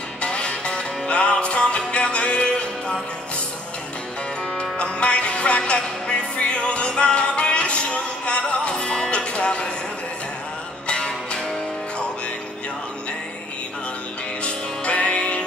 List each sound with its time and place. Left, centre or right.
0.2 s music: left
4.6 s music: left
10.9 s music: left
14.4 s music: left